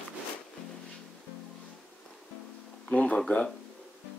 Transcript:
Numvaga.